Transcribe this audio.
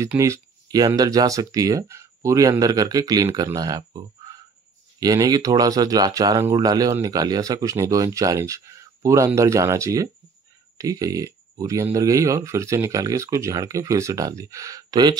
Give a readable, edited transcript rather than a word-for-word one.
जितनी ये अंदर जा सकती है पूरी अंदर करके क्लीन करना है आपको। ये नहीं कि थोड़ा सा 4 अंगुल डाले और निकालिए, ऐसा कुछ नहीं, 2 इंच 4 इंच पूरा अंदर जाना चाहिए। ठीक है, ये पूरी अंदर गई और फिर से निकाल के इसको झाड़ के फिर से डाल दी। तो ये।